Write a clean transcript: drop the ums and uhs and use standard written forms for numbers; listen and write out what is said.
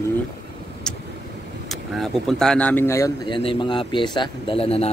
Pupuntahan namin ngayon. Ayan na yung mga pyesa. Dala na namin.